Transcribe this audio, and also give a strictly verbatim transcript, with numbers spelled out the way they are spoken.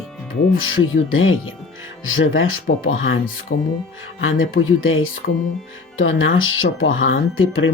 Бувши юдеєм, живеш по-поганському, а не по-юдейському, то нащо поган ти?